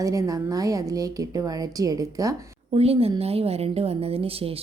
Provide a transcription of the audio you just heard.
അതിനെ നന്നായി അതിലേക്കിട്ട് വഴറ്റിയെടുക്കുക. ഉള്ളി നന്നായി വരണ്ട് വന്നതിന് ശേഷം.